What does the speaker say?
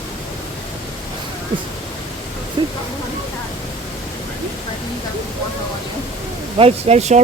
I'll show.